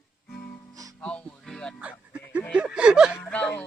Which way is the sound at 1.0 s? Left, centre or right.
Left.